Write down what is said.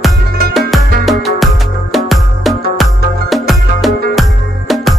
(no speech)